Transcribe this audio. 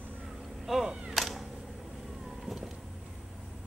1.